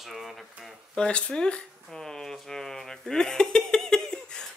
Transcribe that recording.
Waar is het vuur? Oh, zo lekker.